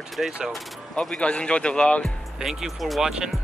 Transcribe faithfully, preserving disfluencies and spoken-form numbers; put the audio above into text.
Today, so hope you guys enjoyed the vlog. Thank you for watching.